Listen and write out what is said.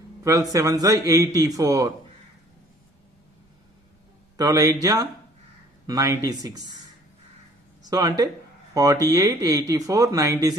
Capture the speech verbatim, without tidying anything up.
Twelve seven జా eighty four, twelve eight జా ninety six. So అంటే forty eight, eighty four, ninety.